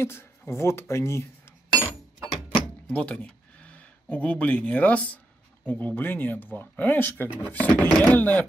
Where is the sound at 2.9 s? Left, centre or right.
Left.